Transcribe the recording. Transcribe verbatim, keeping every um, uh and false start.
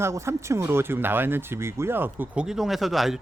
하고 삼 층으로 지금 나와 있는 집이고요. 그 고기동에서도 아주